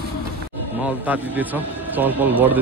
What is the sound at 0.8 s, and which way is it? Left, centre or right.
A man's voice, centre.